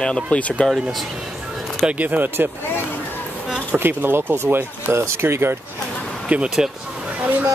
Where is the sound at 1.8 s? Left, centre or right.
Right.